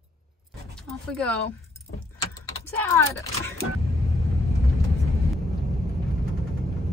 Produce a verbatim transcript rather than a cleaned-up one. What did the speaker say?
Off we go. Sad.